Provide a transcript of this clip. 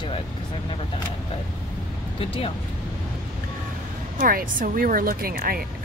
Do it because I've never done it, but good deal. All right, so we were looking, I